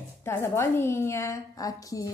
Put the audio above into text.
Traz a bolinha aqui.